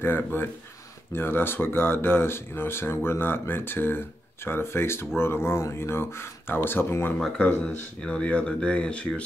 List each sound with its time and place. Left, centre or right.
0.0 s speech: left
8.0 s speech: left